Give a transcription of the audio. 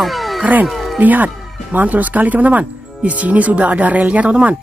Keren, lihat, mantul sekali teman-teman. Di sini sudah ada relnya teman-teman.